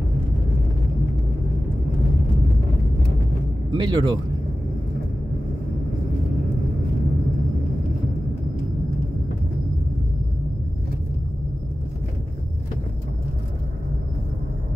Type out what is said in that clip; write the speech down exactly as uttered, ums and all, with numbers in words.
Melhorou.